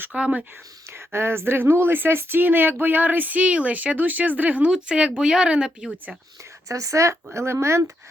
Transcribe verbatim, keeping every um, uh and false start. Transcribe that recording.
Е, Здригнулися стіни, як бояри сіли, ще дужче здригнуться, як бояри нап'ються. Це все елемент.